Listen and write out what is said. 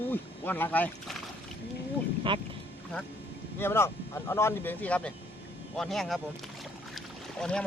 ยอ่อนรักไป หัก หักเนี่ยพี่น้องอันอ่อนๆนี่เป็นซี่ครับเนี่ย อ่อนแห้งครับผม อ่อนแห้ง